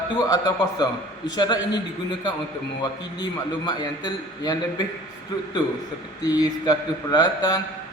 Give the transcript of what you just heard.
1 atau 0. Isyarat ini digunakan untuk mewakili maklumat yang lebih struktur seperti status peralatan.